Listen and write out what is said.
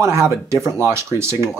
Want to have a different lock screen signal.